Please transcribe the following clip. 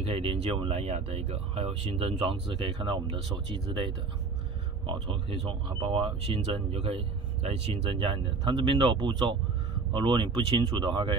可以连接我们蓝牙的一个，还有新增装置，可以看到我们的手机之类的。哦，可以从啊，包括新增，你就可以再新增加你的，它这边都有步骤。哦，如果你不清楚的话，可以。